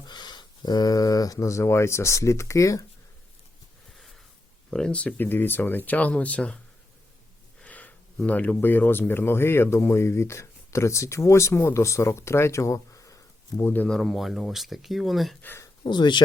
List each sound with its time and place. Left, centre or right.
0.0 s speech: left
4.7 s speech: centre
7.6 s a sound: centre
8.3 s speech: centre; by 13.7 s left
13.8 s speech: centre
15.4 s speech: left
15.9 s speech: left